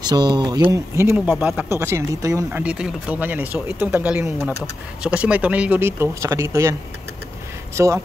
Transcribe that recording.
So, yung hindi mo babatak to kasi nandito yung dugtungan yan eh. So, itong tanggalin mo muna to. So, kasi may tornilyo dito, saka dito yan. So, ang